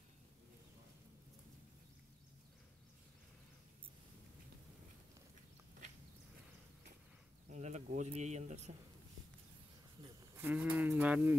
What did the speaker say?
Goes लिया ही अंदर से।